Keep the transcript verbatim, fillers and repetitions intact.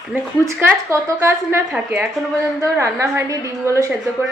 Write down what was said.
মানে খুচকাচ কত কাজ না থাকে, এখনো পর্যন্ত রান্না হয়নি, ডিমগুলো সেদ্ধ করে।